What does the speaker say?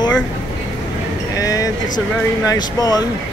And it's a very nice mall.